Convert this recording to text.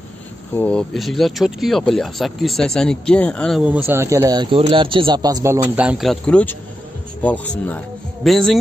Xo'p, eshiklar cho'tki yopilyapti. 882, ana bo'lmasa akalar, ko'ringlarchi, zapas balon, domkrat ключ, pol qismlari. Benzin.